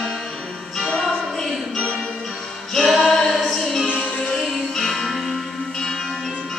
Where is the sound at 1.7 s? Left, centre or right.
Left.